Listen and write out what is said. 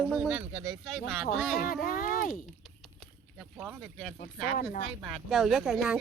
มื้อนั่นก็ได้ใส่บาตรเลย ได้ เจ้าของได้ 83 ก็ใส่บาตร เจ้าอย่าจะย่าง